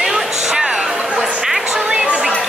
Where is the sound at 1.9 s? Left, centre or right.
Right.